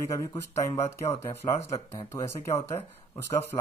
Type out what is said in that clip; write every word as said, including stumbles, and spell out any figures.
कभी कुछ टाइम बाद क्या होता है, फ्लावर्स लगते हैं। तो ऐसे क्या होता है, उसका।